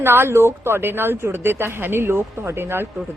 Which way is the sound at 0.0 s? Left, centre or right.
Right.